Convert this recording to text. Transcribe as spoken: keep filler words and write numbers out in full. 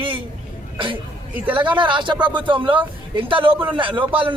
ఈ ఈ తెలంగాణ రాష్ట్ర ప్రభుత్వంలో ఎంత లోపులు లోపాలు.